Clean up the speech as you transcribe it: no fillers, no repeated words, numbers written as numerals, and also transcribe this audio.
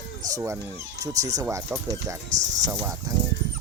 ส่วนชุดสีสวาดก็เกิดจากสวาดทั้ง